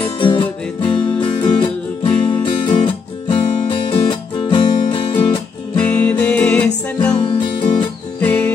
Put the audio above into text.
तोरे दिल के। मेरे सनम।